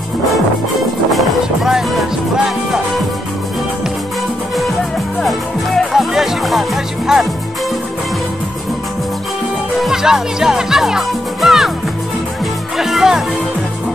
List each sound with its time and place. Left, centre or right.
1.1 s music: centre
5.2 s music: centre
9.8 s music: centre
12.7 s music: centre